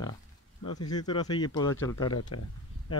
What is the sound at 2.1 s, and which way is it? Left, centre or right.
Speech, left.